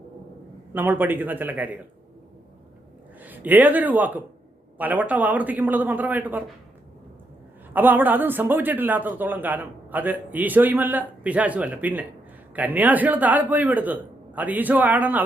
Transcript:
നമ്മൾ പഠിക്കുന്ന ചില കാര്യങ്ങൾ. ഏതൊരു വാക്കും പലവട്ടം ആവർത്തിക്കുമ്പോൾ അത് മന്ത്രമായിട്ട് പറയും. അപ്പോൾ അവിടെ അതും സംഭവിച്ചിട്ടില്ലാത്തടത്തോളം കാലം അത് ഈശോയുമല്ല പിശാചുമല്ല. പിന്നെ കന്യാസികൾ താല്പര്യമെടുത്തത് അത് ഈശോ ആണെന്ന്.